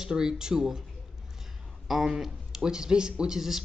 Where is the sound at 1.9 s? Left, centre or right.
Centre.